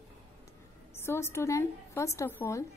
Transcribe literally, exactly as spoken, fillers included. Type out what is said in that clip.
So student, first of all,